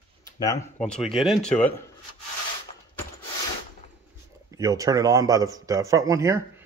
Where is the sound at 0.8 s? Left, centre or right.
Centre.